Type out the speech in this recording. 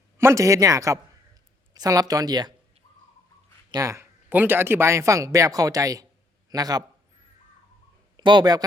มันจะเฮ็ดยากครับ สำหรับจอห์นเดียร์ ผมจะอธิบายให้ฟังแบบเข้าใจนะครับ เว้าแบบ